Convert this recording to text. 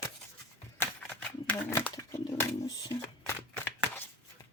Давайте подивимося.